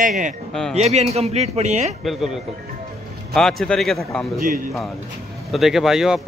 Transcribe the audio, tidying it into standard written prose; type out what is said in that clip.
हैं। हाँ। ये भी इनकम्प्लीट पड़ी हैं। बिल्कुल बिल्कुल, हाँ अच्छे तरीके से काम। जी जी। हाँ जी। तो देखिए भाइयों, आपको।